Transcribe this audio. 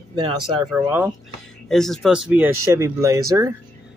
Been outside for a while. This is supposed to be a Chevy Blazer.